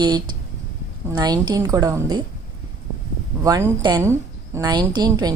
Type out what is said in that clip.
8, 19 కూడా ఉంది. 1, 10, 19, 20.